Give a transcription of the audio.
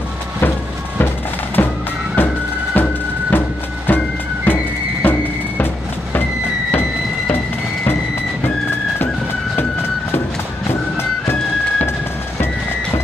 (no speech)